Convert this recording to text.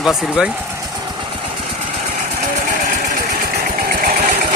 বাসির ভাই।